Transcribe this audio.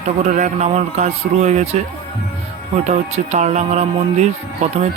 একটা করে র্যাক নামানোর কাজ শুরু হয়ে গেছে। ওটা হচ্ছে তালডাংরা মন্দির। প্রথমে।